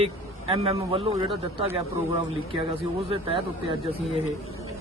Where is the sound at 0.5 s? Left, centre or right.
Centre.